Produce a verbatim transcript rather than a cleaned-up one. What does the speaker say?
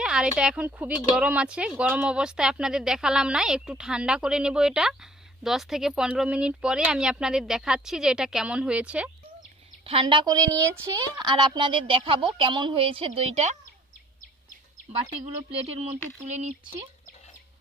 আর এটা এখন খুবই গরম আছে, গরম অবস্থায় আপনাদের দেখালাম না, একটু ঠান্ডা করে নেব এটা। দশ থেকে পনেরো মিনিট পরে আমি আপনাদের দেখাচ্ছি যে এটা কেমন হয়েছে। ঠান্ডা করে নিয়েছি আর আপনাদের দেখাবো কেমন হয়েছে দইটা। বাটিগুলো প্লেটের মধ্যে তুলে নিচ্ছি।